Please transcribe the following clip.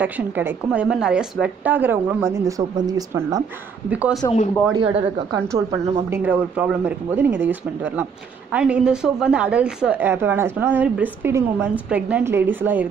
Protection கிடைக்கும். அதே மாதிரி நிறைய ஸ்வெட் ஆகிறவங்களும் வந்து இந்த சோப் வந்து யூஸ் பண்ணலாம். Because உங்களுக்கு பாடி ஆர்டரை கண்ட்ரோல் பண்ணணும் அப்படிங்கிற ஒரு ப்ராப்ளம் இருக்கும்போது நீங்கள் இதை யூஸ் பண்ணிட்டு வரலாம். அண்ட் இந்த சோப் வந்து அடல்ட்ஸ் எப்போ வேணால் யூஸ் பண்ணலாம். அதே மாதிரி breast feeding women's, pregnant லேடிஸ்லாம்.